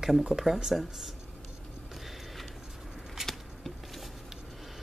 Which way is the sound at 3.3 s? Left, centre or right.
Centre.